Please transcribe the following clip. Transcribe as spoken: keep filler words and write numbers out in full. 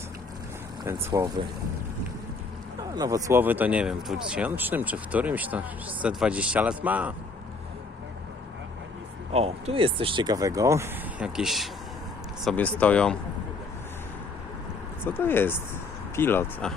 Ten cłowy. No, nowocłowy to nie wiem, w dwutysięcznym czy w którymś to ze dwadzieścia lat ma. O, tu jest coś ciekawego. Jakieś sobie stoją. Co to jest? Pilot.